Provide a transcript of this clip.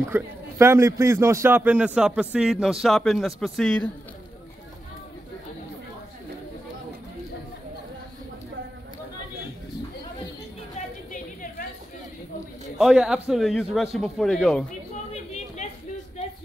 Family, please, no shopping. Let's proceed. No shopping. Let's proceed. Oh yeah, absolutely. Use the restroom before they go. Before we leave, let's.